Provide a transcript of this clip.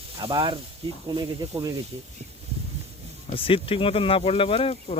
আবার শীত কমে গেছে, কমে গেছে। শীত ঠিক মতন না পড়লে পরে।